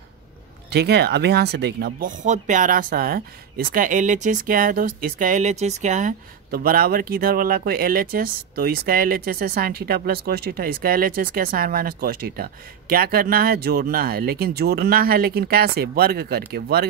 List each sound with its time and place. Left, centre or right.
0.7 s speech: right